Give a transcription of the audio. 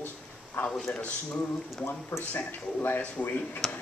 I was at a smooth 1% last week.